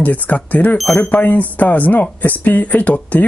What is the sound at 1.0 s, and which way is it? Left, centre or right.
Speech, left.